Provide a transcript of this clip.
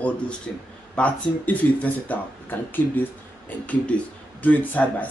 All those things. But I think if he's versatile, he can keep this and keep this, do it side by.